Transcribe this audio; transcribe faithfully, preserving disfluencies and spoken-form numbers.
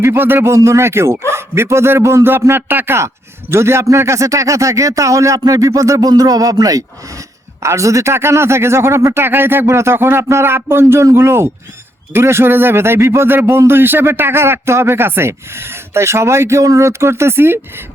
বিপদের বন্ধু না কেউ, বিপদের বন্ধু আপনার টাকা। যদি আপনার কাছে টাকা থাকে তাহলে আপনার বিপদের বন্ধুর অভাব নাই। আর যদি টাকা না থাকে, যখন আপনার টাকাই থাকবে না তখন আপনার আপনজনগুলোও দূরে সরে যাবে। তাই বিপদের বন্ধু হিসেবে টাকা রাখতে হবে কাছে। তাই সবাইকে অনুরোধ করতেছি।